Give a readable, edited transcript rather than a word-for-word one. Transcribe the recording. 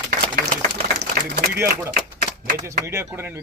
తెలియజేస్తూ, మరి మీడియా కూడా దయచేసి మీడియా కూడా నేను.